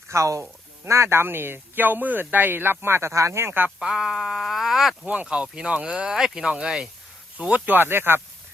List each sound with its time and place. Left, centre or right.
0.1 s speech: right
0.9 s speech: right
3.4 s speech: right
3.8 s speech: centre
5.0 s speech: right
7.3 s speech: right